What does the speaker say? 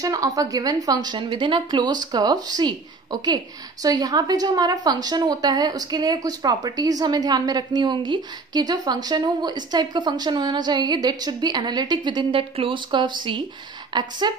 Of a given function within a closed curve C. Okay, so यहाँ पे जो हमारा फंक्शन होता है उसके लिए कुछ प्रॉपर्टीज हमें ध्यान में रखनी होंगी कि जो फंक्शन हो वो इस टाइप का फंक्शन होना चाहिए that should be analytic within that closed curve C, except.